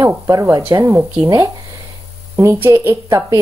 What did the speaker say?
ઉપર વજન મૂકીને નીચે એક તપેલી.